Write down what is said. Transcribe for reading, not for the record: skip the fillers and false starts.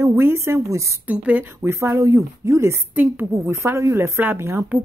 And we say we stupid, we follow you. You the stink poo poo, we follow you like fly behind poo.